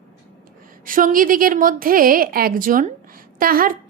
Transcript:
সঙ্গীদিগের মধ্যে একজন তাহার